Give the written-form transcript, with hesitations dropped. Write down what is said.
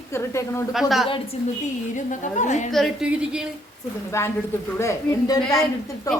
നിക്കറിട്ടേക്കണോണ്ട് കൊതുക് അടിച്ചിന്ന് തീരും എന്നൊക്കെ പറയണ്ട്. നിക്കറിട്ടിരിക്കാണ്. സുധന് പാന്റ് എടുത്തിട്ടൂടെ? എന്റെ ഒരു പാന്റ് എടുത്തിട്ടോ.